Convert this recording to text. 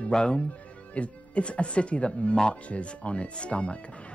Rome it's a city that marches on its stomach.